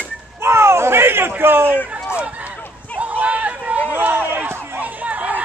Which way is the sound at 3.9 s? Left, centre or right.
Right.